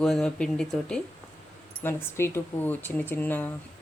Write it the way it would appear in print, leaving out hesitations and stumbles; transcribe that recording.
గోధుమ పిండితోటి మనకు స్వీటుకు చిన్న చిన్న.